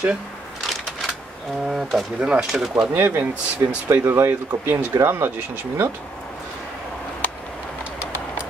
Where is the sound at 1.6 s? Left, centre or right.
Centre.